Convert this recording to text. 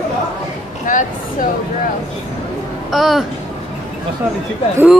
That's so gross. Ugh.